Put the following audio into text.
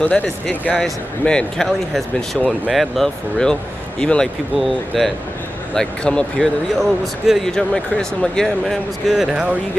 So that is it, guys. Man, Cali has been showing mad love for real. Even like people that like come up here, they're like, yo, what's good? You're Jumpman Chris. I'm like, yeah, man, what's good? How are you